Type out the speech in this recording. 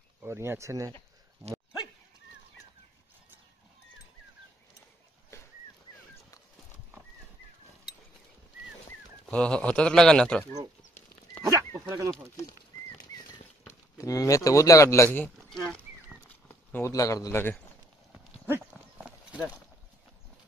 और यहाँ छे ने होता तो लगा ना तो मैं तो उदला कर लागे, उदला कर लागे।